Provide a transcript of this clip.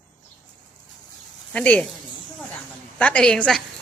นั่นดิ ตัดเอาเองซะ